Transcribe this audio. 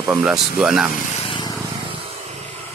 1826.